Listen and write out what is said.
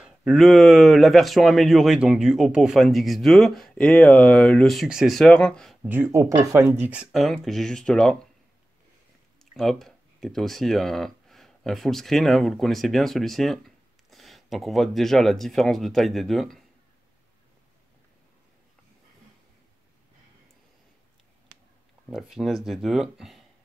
La version améliorée donc du Oppo Find X2 et le successeur du Oppo Find X1 que j'ai juste là. Hop, qui était aussi un full screen, hein, vous le connaissez bien celui-ci. Donc on voit déjà la différence de taille des deux. La finesse des deux.